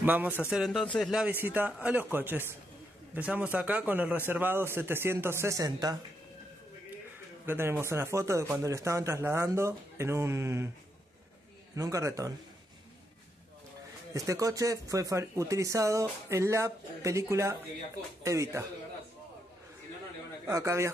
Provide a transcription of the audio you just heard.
Vamos a hacer entonces la visita a los coches. Empezamos acá con el reservado 760. Acá tenemos una foto de cuando lo estaban trasladando en un carretón. Este coche fue utilizado en la película Evita. Acá.